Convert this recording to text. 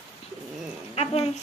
ଆପଣ।